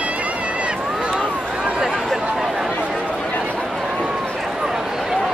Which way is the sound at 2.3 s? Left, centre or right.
Centre.